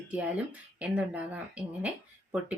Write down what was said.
തെറ്റിയാലും എന്തുണ്ടാകാം? ഇങ്ങനെ പൊട്ടി.